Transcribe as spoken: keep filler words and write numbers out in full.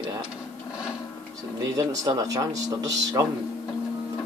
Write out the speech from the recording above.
That. So they didn't stand a chance, they're just scum.